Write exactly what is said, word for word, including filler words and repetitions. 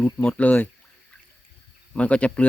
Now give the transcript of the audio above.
หลุดหมดเลย มันก็จะเปลือง